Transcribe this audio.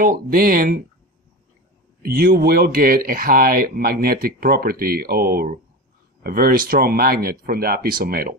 Then you will get a high magnetic property or a very strong magnet from that piece of metal.